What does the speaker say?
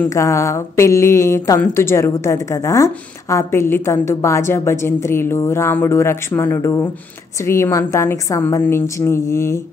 ఇంకా పెళ్ళి తంతు జరుగుతుంది కదా, ఆ పెళ్లి తంతు బాజా భజంత్రీలు, రాముడు లక్ష్మణుడు, శ్రీమంతానికి సంబంధించినవి.